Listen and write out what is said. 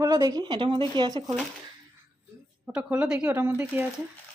খোলো দেখি এটার মধ্যে কি আছে, খোলো ওটা, খোলো দেখি ওটার মধ্যে কি আছে।